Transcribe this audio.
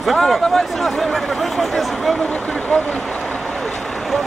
Закон. Давайте нас.